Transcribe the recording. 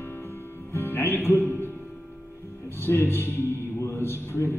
Now you couldn't have said she was pretty.